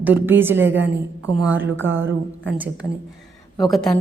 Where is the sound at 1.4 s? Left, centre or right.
Centre.